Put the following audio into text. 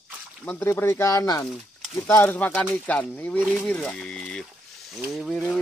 Menteri Perikanan, kita harus makan ikan. Iwir-iwir. Iwir-iwir.